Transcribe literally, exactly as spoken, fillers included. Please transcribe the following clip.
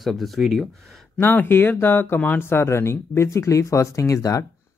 Of this video. Now here the commands are running. Basically first thing is that